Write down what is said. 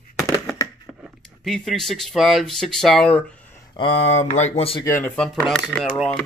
P365 Sig Sauer. Like once again, if I'm pronouncing that wrong,